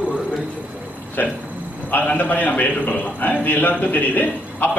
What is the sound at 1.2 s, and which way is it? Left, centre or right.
A man's voice, left.